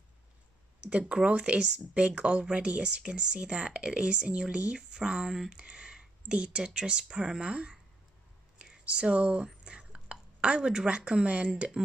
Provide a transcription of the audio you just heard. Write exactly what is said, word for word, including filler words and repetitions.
The growth is big already, as you can see that it is a new leaf from the Tetrasperma. So I would recommend